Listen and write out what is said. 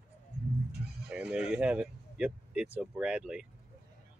And there you have it. Yep, it's a Bradley.